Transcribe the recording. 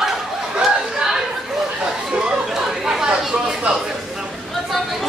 Так, что осталось?